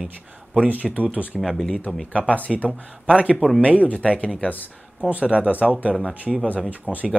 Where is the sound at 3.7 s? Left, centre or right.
Left.